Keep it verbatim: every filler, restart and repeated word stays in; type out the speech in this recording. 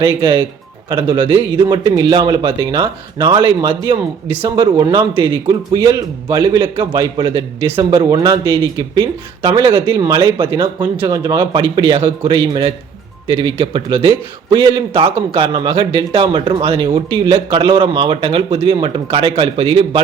கரை கடந்துள்ளது. இது மட்டும் இல்லாமல் பார்த்தீங்கன்னா நாளை மதியம் டிசம்பர் ஒன்றாம் தேதிக்குள் புயல் வலுவிழக்க வாய்ப்புள்ளது. டிசம்பர் ஒன்றாம் தேதிக்கு பின் தமிழகத்தில் மழை பார்த்தீங்கன்னா கொஞ்சம் கொஞ்சமாக படிப்படியாக குறையும் என தெரிவிக்கப்பட்டுள்ளது. புயலின் தாக்கம் காரணமாக டெல்டா மற்றும் அதனை ஒட்டியுள்ள கடலோர மாவட்டங்கள், புதுவை மற்றும் காரைக்கால் பகுதிகளில்.